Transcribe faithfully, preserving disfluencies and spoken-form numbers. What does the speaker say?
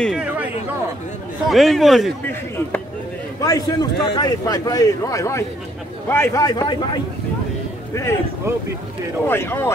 Vem, moço. Vai enchendo o saco aí, pai, pra ele. Vai, vai. Vai, vai, vai, vai. Vem. Olha, olha.